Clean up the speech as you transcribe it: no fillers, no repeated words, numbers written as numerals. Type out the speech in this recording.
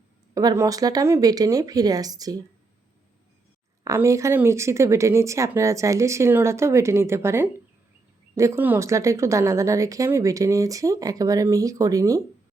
এবার মশলাটা আমি বেটে নিয়ে ফিরে আসছি। আমি এখানে মিক্সিতে বেটে নিচ্ছি, আপনারা চাইলে শিলনোড়াতেও বেটে নিতে পারেন। দেখুন মশলাটা একটু দানা দানা রেখে আমি বেটে নিয়েছি, একেবারে মিহি করিনি।